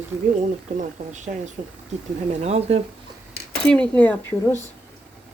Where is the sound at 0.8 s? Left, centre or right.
Right.